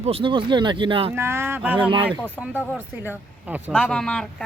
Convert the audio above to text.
পছন্দ করছিলেন নাকি না? না, বাবা মা পছন্দ করছিল। আচ্ছা। বাবা মার।